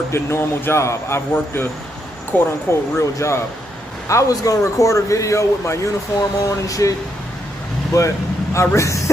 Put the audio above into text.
A normal job. I've worked a quote unquote real job. I was gonna record a video with my uniform on and shit, but I